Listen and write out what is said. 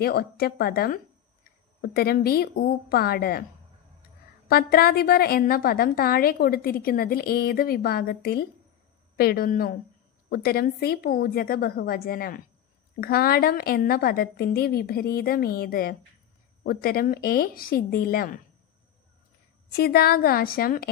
ഒറ്റപ്പദം? ഉത്തരം ബി ഊപ്പാട്. പത്രാധിപർ എന്ന പദം താഴെ കൊടുത്തിരിക്കുന്നതിൽ ഏത് വിഭാഗത്തിൽ പെടുന്നു? ഉത്തരം സി പൂജക ബഹുവചനം. ഗാഢം എന്ന പദത്തിന്റെ വിപരീതമേത്? ഉത്തരം എ ശിഥിലം. ചിദാകാശം.